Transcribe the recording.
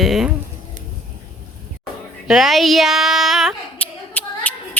Raiya.